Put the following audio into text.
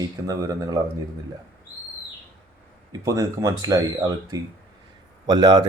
സ്നേഹിക്കുന്ന വിവരം നിങ്ങൾ അറിഞ്ഞിരുന്നില്ല. ഇപ്പോൾ നിങ്ങൾക്ക് മനസ്സിലായി ആ വ്യക്തി വല്ലാതെ.